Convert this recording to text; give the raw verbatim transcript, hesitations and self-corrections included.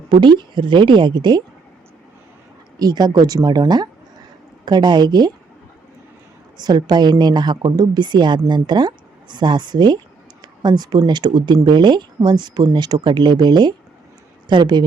ಪುಡಿ ರೆಡಿಯಾಗಿದೆ. ಈಗ ಗೊಜ್ಜು ಮಾಡೋಣ. ಕಡಾಯಿಗೆ ಸ್ವಲ್ಪ ಎಣ್ಣೆನ ಹಾಕ್ಕೊಂಡು ಬಿಸಿ ಆದ ನಂತರ ಸಾಸಿವೆ, ಒಂದು ಸ್ಪೂನ್ನಷ್ಟು ಉದ್ದಿನಬೇಳೆ, ಒಂದು ಸ್ಪೂನ್ನಷ್ಟು ಕಡಲೆಬೇಳೆ, ಕರಿಬೇವಿನ.